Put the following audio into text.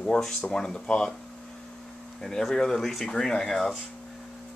Dwarfs the one in the pot. And every other leafy green I have.